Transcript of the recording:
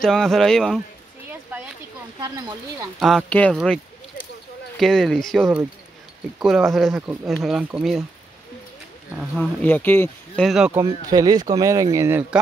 Se van a hacer ahí, van? Sí, espagueti con carne molida. Ah, qué rico, qué delicioso, ricura va a ser esa gran comida. Ajá. Y aquí, siendo feliz comer en el campo.